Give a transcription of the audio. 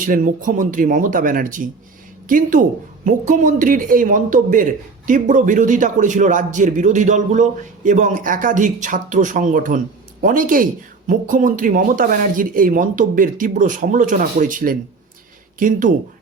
মুখ্যমন্ত্রী মমতা ব্যানার্জি। কিন্তু মুখ্যমন্ত্রীর এই মন্তব্যের তীব্র বিরোধিতা করেছিল রাজ্যের বিরোধী দলগুলো এবং একাধিক ছাত্র সংগঠন। অনেকেই মুখ্যমন্ত্রী মমতা ব্যানার্জির এই মন্তব্যের তীব্র সমালোচনা করেছিলেন। কিন্তু